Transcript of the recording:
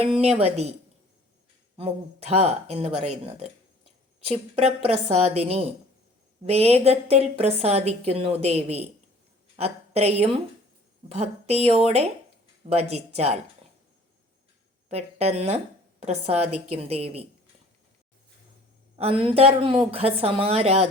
ലാവണ്യവതി മുഗ്ധ എന്ന് പറയുന്നത്. ക്ഷിപ്രപ്രസാദിനി, വേഗത്തിൽ പ്രസാദിക്കുന്നു ദേവി. അത്രയും ഭക്തിയോടെ ഭജിച്ചാൽ പെട്ടെന്ന് പ്രസാദിക്കും ദേവി. അന്തർമുഖ.